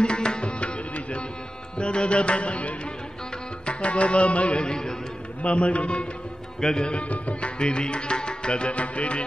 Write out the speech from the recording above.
రి the the the ప మ గ రి ప ప ప మ గ రి the the మ మ గ గ రి రి the the రి రి.